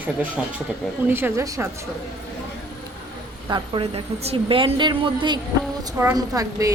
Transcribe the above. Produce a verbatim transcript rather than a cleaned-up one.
হাজার সাতশো টাকা। উনিশ হাজার সাতশো। তারপরে দেখাচ্ছি ব্যান্ডের মধ্যে একটু ছড়ানো থাকবে।